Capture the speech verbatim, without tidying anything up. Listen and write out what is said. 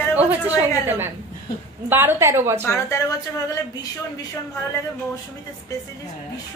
ও হচ্ছে সঙ্গীতা ম্যাম। বারো তেরো বছর, বারো তেরো বছর হয়ে গেলে ভীষণ ভীষণ ভালো লাগে। মৌসুমিতে স্পেশালি। ভীষণ।